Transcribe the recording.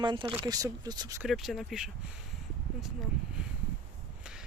Komentarz, jakieś subskrypcję napiszę. Więc no.